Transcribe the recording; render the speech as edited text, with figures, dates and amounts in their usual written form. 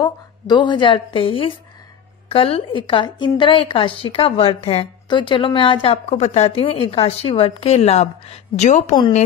2023 कल इंदिरा एकादशी का व्रत है। तो चलो मैं आज आपको बताती हूँ एकादशी व्रत के लाभ। जो पुण्य।